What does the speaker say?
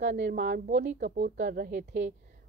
का निर्माण बोनी कपूर कर रहे थे।